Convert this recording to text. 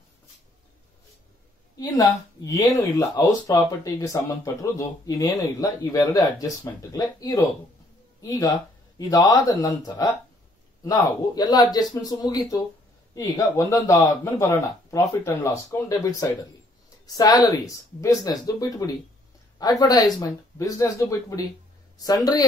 ಇನ್ನ ಏನು ಇಲ್ಲ, ಹೌಸ್ ಪ್ರಾಪರ್ಟಿಗೆ ಸಂಬಂಧಪಟ್ಟಿರೋದು ಇನ್ನೇನು ಇಲ್ಲ, ಇವೆರಡೇ ಅಡ್ಜಸ್ಟ್ಮೆಂಟ್ಗಳೇ ಇರೋದು. ಈಗ ಇದಾದ ನಂತರ ನಾವು ಎಲ್ಲ ಅಡ್ಜಸ್ಟ್ಮೆಂಟ್ಸ್ ಮುಗೀತು. ಈಗ ಒಂದೊಂದಾದ್ಮೇಲೆ ಬರೋಣ. Profit and loss account debit side ಅಲ್ಲಿ ಸ್ಯಾಲರೀಸ್ ಬಿಸ್ನೆಸ್ ಬಿಟ್ಬಿಡಿ, ಅಡ್ವರ್ಟೈಸ್ಮೆಂಟ್ ಬಿಸ್ನೆಸ್ ಬಿಟ್ಬಿಡಿ, ಸಂಡ್ರಿ.